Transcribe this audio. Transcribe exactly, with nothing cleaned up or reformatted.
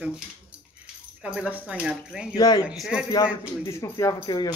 Cabelo assanhado, prende. E aí, desconfiava, desconfiava que eu ia.